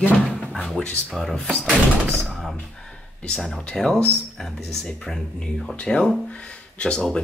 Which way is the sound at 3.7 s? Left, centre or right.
Centre.